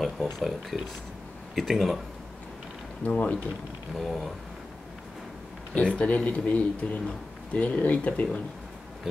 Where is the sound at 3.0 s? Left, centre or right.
Left.